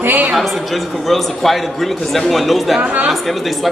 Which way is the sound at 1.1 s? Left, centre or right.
Centre.